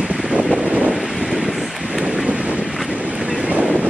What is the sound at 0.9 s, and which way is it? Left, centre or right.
Wind, centre.